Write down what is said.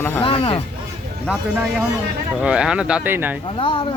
মনে হয় নাকি? না, দাঁতে নাই এখনো। ও, এখনো দাঁতেই নাই। না।